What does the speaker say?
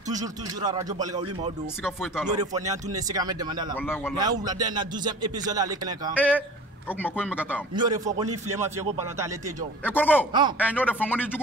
Toujours, toujours, radio Balikawuli maaw don. Siga foyi t'a la. N y'o de fɔ, ni an tun se k'an bɛ dɛmɛ da la. Walayi, walayi. Nin y'an wulada in na 12e épisode ale kɛnɛ kan. Ee, o tuma ko in bɛ ka taa. N y'o de fɔ ko ni file ma fiyɛ ko ballon ale tɛ jɔ. E kɔrɔkɔ. Ɛ, n y'o de fɔ n ko ni jugu.